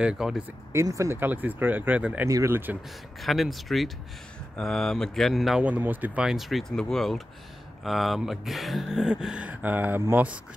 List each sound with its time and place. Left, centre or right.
0.0 s speech: centre
0.7 s speech: right
1.1 s speech: right
2.2 s speech: right
2.5 s speech: right
3.2 s speech: centre
5.6 s speech: centre
6.2 s speech: centre; by 10.2 s right